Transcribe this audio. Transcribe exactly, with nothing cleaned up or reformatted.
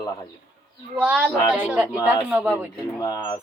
খাই। বোয়াল। এটা- এটা কোনো অভাব হইতো না। মাছ।